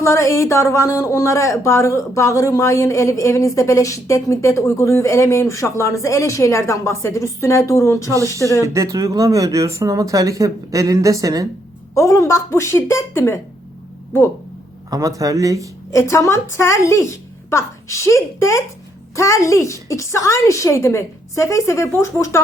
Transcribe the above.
İyi davranın, onlara bağırmayın, evinizde belə şiddet middet uygulayıp eləmeyin uşaqlarınızı. Elə şeylerden bahsedir. Üstüne durun, çalıştırın. Şiddet uygulamıyor diyorsun ama terlik hep elinde senin. Oğlum bak, bu şiddetti mi? Bu. Ama terlik. E tamam, terlik. Bak, şiddet, terlik. İkisi aynı şey değil mi? Sefe sefe boş boş.